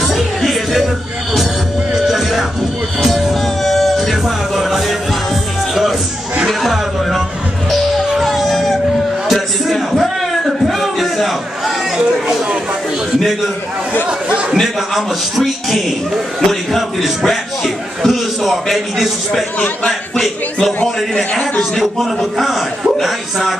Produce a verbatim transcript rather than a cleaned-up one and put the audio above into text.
Yeah, nigga. Check it out. Give me a pause on it, my nigga. Give me a pause on it, huh? Check this out. Check this out. Nigga, nigga, I'm a street king when it comes to this rap shit. Hood star, baby, disrespect, get clapped quick. Flow harder than the average, nigga, one of a kind. And I ain't signed.